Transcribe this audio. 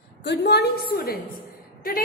Good morning, students. Today